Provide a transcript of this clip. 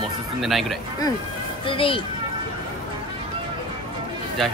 もう進んでないぐらい。うん、それでいい。じゃあ。